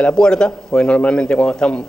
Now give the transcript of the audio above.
La puerta, porque normalmente cuando están